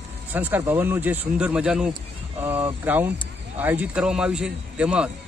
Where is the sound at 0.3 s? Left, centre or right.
Centre.